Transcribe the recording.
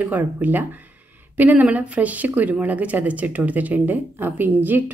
കുഴപ്പമില്ല. പിന്നെ നമ്മൾ ഫ്രഷ് കുരുമുളക് ചതച്ചിട്ട് കൊടുത്തിട്ടുണ്ട്. അപ്പോൾ ഇഞ്ചി ഇട്ട്.